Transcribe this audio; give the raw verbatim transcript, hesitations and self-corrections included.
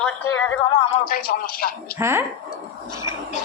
কে এনে দেবে আমার আমার ওটাই সমস্যা। হ্যাঁ।